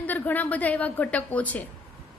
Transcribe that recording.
અંદર ઘણા બધા એવા ઘટકો છે.